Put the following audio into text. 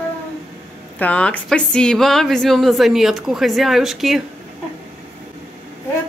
Так, спасибо. Возьмем на заметку хозяюшки.